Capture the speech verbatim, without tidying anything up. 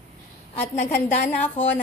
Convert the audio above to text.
At naghanda na ako.